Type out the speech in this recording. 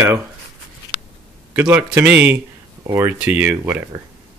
Good luck to me, or to you, whatever.